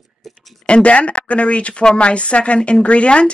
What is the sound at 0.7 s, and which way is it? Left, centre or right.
Speech, left.